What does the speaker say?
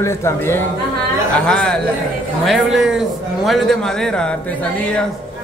También. Ajá, muebles de madera, artesanías.